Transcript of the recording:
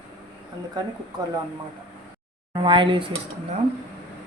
అందుకని కుక్కర్లో అన్నమాట. మనం ఆయిల్ వేసేసుకుందాం.